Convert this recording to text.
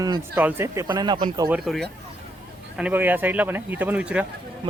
Stalls आहेत, ते पण आहे ना आपण कवर करूया. आणि बघा, या साईडला पण आहे, इथं पण विचारूया.